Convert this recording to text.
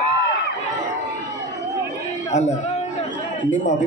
ಅಲ್ಲ, ನಿಮ್ಮ.